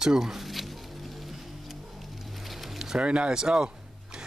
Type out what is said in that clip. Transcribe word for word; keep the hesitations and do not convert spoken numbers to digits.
Too. Very nice. Oh.